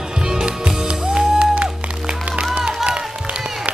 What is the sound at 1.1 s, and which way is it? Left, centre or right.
Music, right.